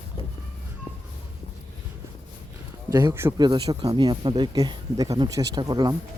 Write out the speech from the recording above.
যাই হোক সুপ্রিয় দর্শক, আমি আপনাদেরকে দেখানোর চেষ্টা করলাম।